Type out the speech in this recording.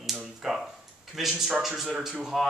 You've got commission structures that are too high.